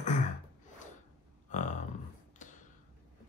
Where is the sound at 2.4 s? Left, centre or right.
Centre.